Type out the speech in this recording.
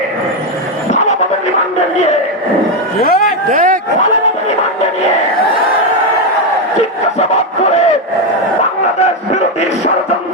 ভালোভাবে রিমান্ডে নিয়ে, ভালোভাবে রিমান্ডে নিয়ে জিজ্ঞাসাবাদ করে বাংলাদেশ বিরোধী ষড়যন্ত্র।